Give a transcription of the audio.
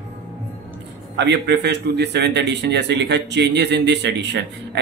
अब ये preface to this 7th edition जैसे लिखा है, changes in this edition.